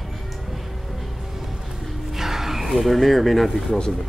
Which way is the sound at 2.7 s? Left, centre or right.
Centre.